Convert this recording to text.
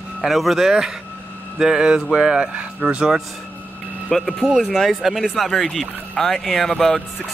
And over there, there is where the resorts. But the pool is nice. I mean, it's not very deep. I am about 6.